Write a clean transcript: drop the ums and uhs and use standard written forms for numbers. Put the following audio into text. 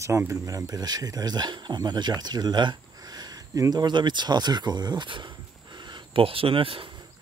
Can bilmirəm, belə şeylər də əmələ gətirirlər. İndi orada bir çadır qoyub. Boxsunov.